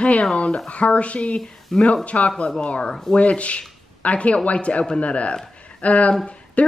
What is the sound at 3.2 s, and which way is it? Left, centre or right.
A man's voice, left.